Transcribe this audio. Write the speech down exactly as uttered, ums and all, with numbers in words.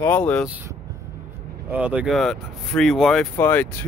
Hall is. Uh, they got free Wi-Fi.